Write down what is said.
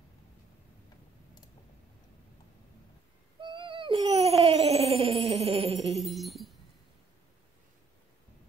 Nee.